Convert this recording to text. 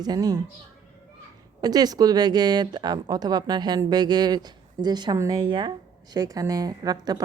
জানি, ওই যে স্কুল ব্যাগে অথবা আপনার হ্যান্ড ব্যাগের যে সামনে ইয়া, সেখানে রাখতে।